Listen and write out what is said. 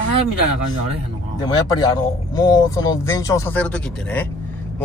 みたいな感じになれへんのかな。でもやっぱりもうその全焼させる時ってね、も